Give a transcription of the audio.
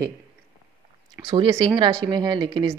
सूर्य सिंह राशि में है, लेकिन इस